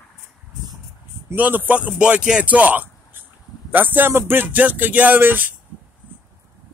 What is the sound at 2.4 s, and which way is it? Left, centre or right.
A man's voice, right.